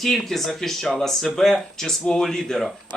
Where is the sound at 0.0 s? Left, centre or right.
Centre.